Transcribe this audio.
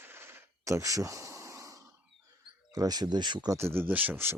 Так що краще десь шукати, де дешевше.